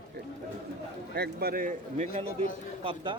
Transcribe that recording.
একবারে মেঘনা নদীর পাবদা।